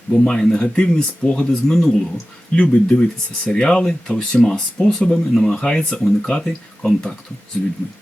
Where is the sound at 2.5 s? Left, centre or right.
Left.